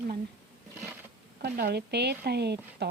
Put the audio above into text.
Mas koj daus li peb tais tod.